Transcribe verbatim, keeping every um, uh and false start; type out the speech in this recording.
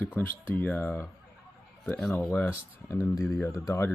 To clinch the uh, the N L West, and then the the, uh, the Dodgers.